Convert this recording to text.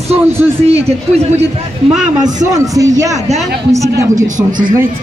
Солнце светит, пусть будет мама, солнце, я, да? Пусть всегда будет солнце, знаете.